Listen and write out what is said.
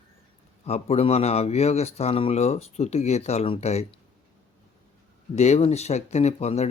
అప్పుడు మన అభియోగ స్థానంలో స్తుతి గీతాలుంటాయి. దేవుని శక్తిని పొందడానికి.